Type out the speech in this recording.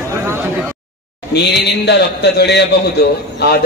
ನೀರಿನಿಂದ ರಕ್ತ ತೊಳೆಯಬಹುದು, ಆದರೆ.